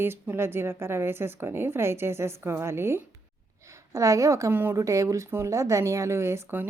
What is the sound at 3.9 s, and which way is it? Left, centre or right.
Speech, right.